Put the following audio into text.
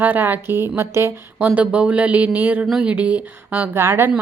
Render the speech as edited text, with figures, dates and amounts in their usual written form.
ಆಹಾರ ಹಾಕಿ ಮತ್ತು ಒಂದು ಬೌಲಲ್ಲಿ ನೀರನ್ನು ಇಡಿ. ಗಾರ್ಡನ್.